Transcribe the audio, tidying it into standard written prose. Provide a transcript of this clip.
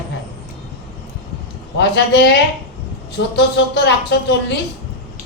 পয়সা দে। 70 70 140।